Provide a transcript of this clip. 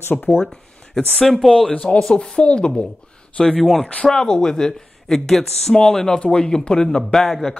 Support. It's simple. It's also foldable. So if you want to travel with it, it gets small enough to where you can put it in a bag that